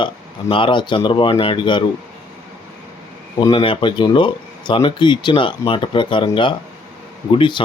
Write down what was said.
నారా చంద్రబాబు నాయుడు గారు ఉన్న నేపథ్యంలో తనకు ఇచ్చిన మాట ప్రకారంగా గుడి.